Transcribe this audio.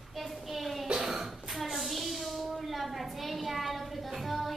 Que son los virus, las bacterias, los protozoos.